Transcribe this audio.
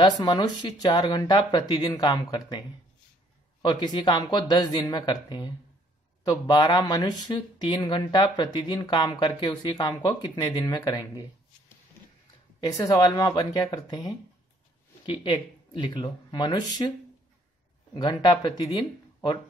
10 मनुष्य 4 घंटा प्रतिदिन काम करते हैं और किसी काम को 10 दिन में करते हैं, तो 12 मनुष्य 3 घंटा प्रतिदिन काम करके उसी काम को कितने दिन में करेंगे। ऐसे सवाल में अपन क्या करते हैं कि एक लिख लो मनुष्य घंटा प्रतिदिन और